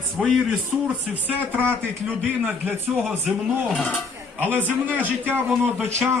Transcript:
Свої ресурси, все тратить людина для цього земного. Але земне життя, воно дочасне.